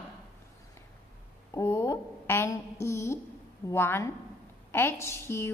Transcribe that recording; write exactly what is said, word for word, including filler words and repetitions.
O N E one H U.